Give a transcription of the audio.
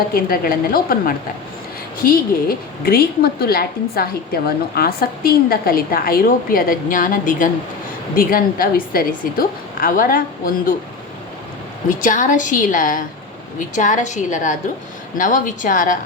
ಕೇಂದ್ರಗಳನ್ನೆಲ್ಲ open ಮಾಡ್ತಾರೆ. ಹೀಗೆ Greek ಮತ್ತು ಲ್ಯಾಟಿನ್ ಸಾಹಿತ್ಯವನ್ನು ಆಸಕ್ತಿಯಿಂದ ಕಲಿತ ಐರೋಪ್ಯದ ಜ್ಞಾನ ದಿಗಂತ ವಿಸ್ತರಿಸಿತು. ಅವರ ಒಂದು ವಿಚಾರಶೀಲರಾದರು. ನವ ವಿಚಾರ.